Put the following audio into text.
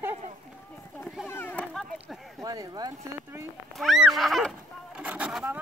One, 2, 3, 4.